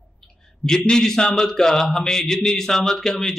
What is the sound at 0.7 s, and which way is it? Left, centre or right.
A man's voice, centre.